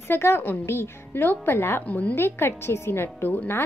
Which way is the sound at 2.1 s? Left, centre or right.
Left.